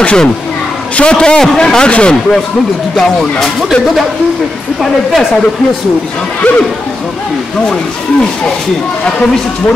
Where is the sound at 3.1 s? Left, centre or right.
Centre.